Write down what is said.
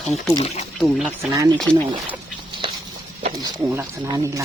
ของตุ่ม ตุ่มลักษณะนี้พี่น้อง ตุ่มกุ้งลักษณะนี้ละ